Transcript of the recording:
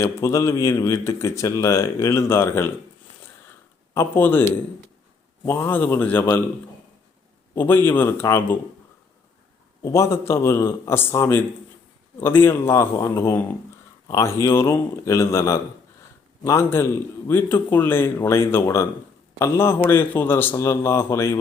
புதல்வியின் வீட்டுக்கு செல்ல எழுந்தார்கள். அப்போது முஆத் பின் ஜபல், உபை பின் கஅப், உபாதத் பின் அஸ்ஸாமித் ரதியல்லாஹு அன்ஹும் ஆகியோரும் எழுந்தனர். நாங்கள் வீட்டுக்குள்ளே நுழைந்தவுடன் அல்லாஹுடைய தூதர் ஸல்லல்லாஹு அலைஹி